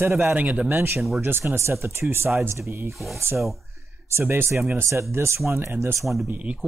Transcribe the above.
Instead of adding a dimension, we're just going to set the two sides to be equal. So basically I'm going to set this one and this one to be equal.